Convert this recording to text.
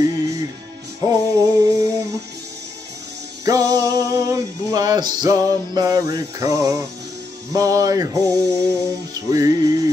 Home. God bless America, my home sweet.